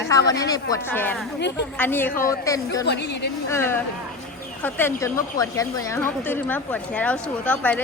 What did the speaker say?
ค่ะวันนี้เนี่ยปวดแขน อันนี้เขาเต้นจน เขาเต้นจนมาปวดแขนปวดอย่างเขาตื่นขึ้นมาปวดแขนเอาสู่ต่อไป.